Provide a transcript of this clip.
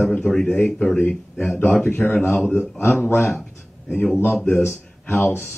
7:30 to 8:30. Dr. Karen and I will Unwrapped, and you'll love this, how